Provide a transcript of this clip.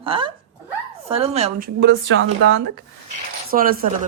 Ha? Sarılmayalım çünkü burası şu anda dağınık. Sonra sarılırız.